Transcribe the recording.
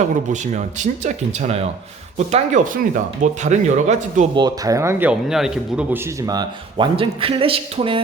으로 보시면 진짜 괜찮아요. 뭐 딴 게 없습니다. 뭐 다른 여러 가지도 뭐 다양한 게 없냐 이렇게 물어보시지만 완전 클래식 톤의.